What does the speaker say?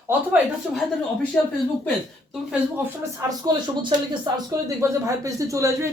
অথবা এটা হচ্ছে ভাইদের official Facebook page. তুমি ফেসবুক অপশনে সার্চ করলে, সবুজ স্যার লিখে সার্চ করে দেখবা যে ভাইয়ের পেজটি চলে আসবে।